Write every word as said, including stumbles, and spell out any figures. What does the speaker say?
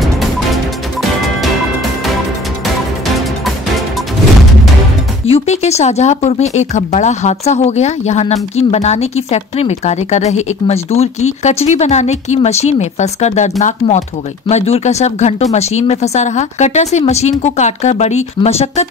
UP के शाहजहांपुर में एक बड़ा हादसा हो गया। यहां नमकीन बनाने की फैक्ट्री में कार्य कर रहे एक मजदूर की कचरी बनाने की मशीन में फंसकर दर्दनाक मौत हो गई। मजदूर का शव घंटों मशीन में फंसा रहा। कटर से मशीन को काटकर बड़ी मशक्कत।